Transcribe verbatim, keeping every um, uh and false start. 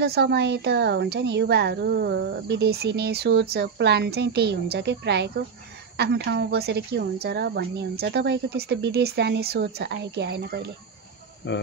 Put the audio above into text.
समय त हुन्छ नि, युवाहरू विदेशी नै सोच प्लान चाहिँ त्यही हुन्छ कि प्रायःको, आफ्नो ठाउँमा बसेर के हुन्छ र भन्ने हुन्छ। तपाईँको त्यस्तो विदेश जाने सोच आयो कि आएन कहिले?